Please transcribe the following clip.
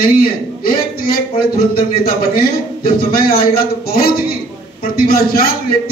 नहीं है। एक से एक बड़े धुरंधर नेता बने हैं। जब समय आएगा तो बहुत ही प्रतिभाशाली व्यक्ति।